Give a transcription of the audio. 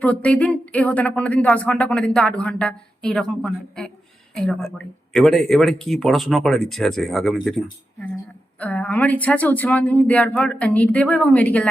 প্রত্যেক দিন এ হতো না, কোনো দিন 10 ঘন্টা, কোনো দিন তো 8 ঘন্টা, এইরকম করে। এবারে এবারে কি পড়াশোনা করার ইচ্ছে আছে আগামী দিনে? হ্যাঁ, আমার ইচ্ছা আছে উচ্চ মাধ্যমিক দেওয়ার পর নিট দেবো এবং মেডিকেল।